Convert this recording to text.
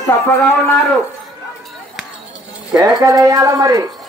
చప్పగా ఉన్నారు, కేకలేయాల మరి.